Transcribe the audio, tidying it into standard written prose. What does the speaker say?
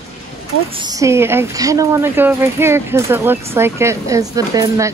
Let's see, I kind of want to go over here because it looks like it is the bin that